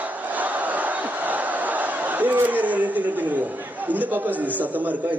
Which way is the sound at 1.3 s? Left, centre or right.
Right.